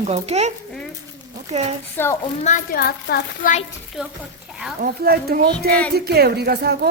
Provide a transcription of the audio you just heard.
거, 오케이? 응. 오케이. So 엄마도 아빠 flight to hotel. 어, flight 호텔 티켓 우리가 사고.